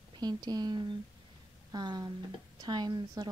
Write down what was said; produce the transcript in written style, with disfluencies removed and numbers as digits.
Painting Times.